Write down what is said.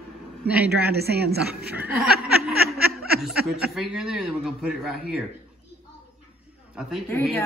Now he dried his hands off. Just put your finger in there, and then we're going to put it right here. I think your hands